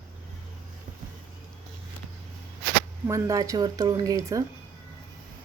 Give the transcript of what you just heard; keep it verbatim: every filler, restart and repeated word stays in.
मंद आचेवर तळून घ्यायचं.